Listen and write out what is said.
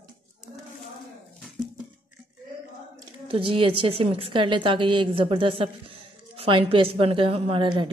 तो जी अच्छे से मिक्स कर ले ताकि ये एक ज़बरदस्त फाइन पेस्ट बनकर हमारा रेडी।